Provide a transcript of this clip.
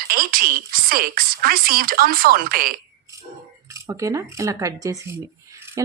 86 received on PhonePe. ఓకేనా? ఇలా cut చేసేయండి.